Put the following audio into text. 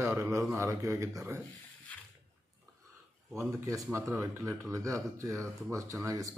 ಅವರೆಲ್ಲರೂ ಆರೋಗ್ಯವಾಗಿದ್ದಾರೆ. ಒಂದು ಕೇಸ್ ಮಾತ್ರ ವೆಂಟಿಲೇಟ್ರಲ್ಲಿದೆ, ಅದು ತುಂಬ ಚೆನ್ನಾಗಿ.